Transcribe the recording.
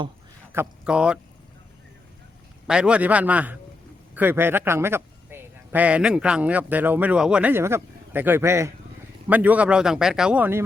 ครับก็ แปดวัวที่ผ่านมา เคยแพ้สักครั้งไหมครับ แพ้หนึ่งครั้งครับแต่เราไม่รู้ว่าวัวไหนใช่ไหมครับ แต่เคยแพ้ มันอยู่กับเราตั้ง8 9วัวนี่